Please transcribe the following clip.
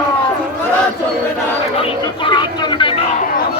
করা চলবে না।